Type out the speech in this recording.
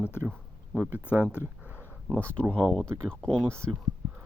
В епіцентрі настругав отаких конусів.